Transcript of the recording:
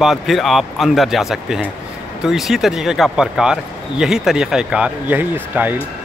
बाद फिर आप अंदर जा सकते हैं। तो इसी तरीके का प्रकार, यही तरीक़ाकार, यही स्टाइल।